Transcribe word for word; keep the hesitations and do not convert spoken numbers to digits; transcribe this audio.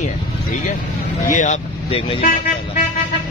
है, ठीक है। ये आप देख लीजिए माशाअल्लाह।